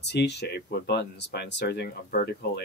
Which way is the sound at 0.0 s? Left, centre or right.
Left.